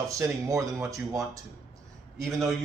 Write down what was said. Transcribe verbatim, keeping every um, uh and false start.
Sinning more than what you want to. Even though you